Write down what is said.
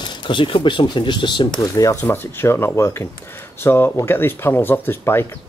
Because it could be something just as simple as the automatic choke not working. So we'll get these panels off this bike.